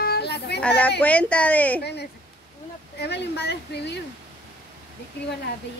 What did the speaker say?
A la cuenta de... Evelyn va a describir. Describa la belleza.